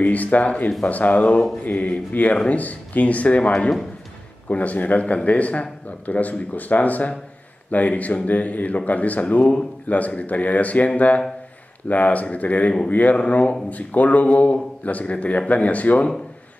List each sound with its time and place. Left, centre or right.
0.0 s speech: left